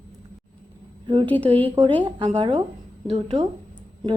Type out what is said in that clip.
রুটি তৈরি করে আবারও দুটো।